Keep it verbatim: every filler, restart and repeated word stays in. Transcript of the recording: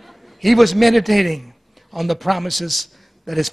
He was meditating on the promises that his